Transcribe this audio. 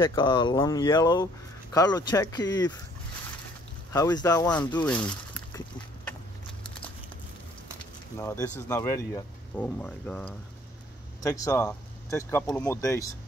Check long yellow. Carlo, check if how is that one doing? No, this is not ready yet. Oh my God. Takes a couple of more days.